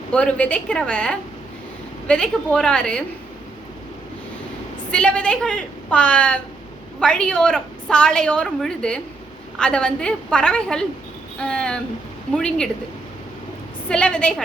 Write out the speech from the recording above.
ஒரு விதைக்கிறவ விதைக்க போறாரு. சில விதைகள் வழியோரம் சாலையோரம் விழுது, அதை வந்து பறவைகள் முழுங்கிடுது. சில விதைகள்.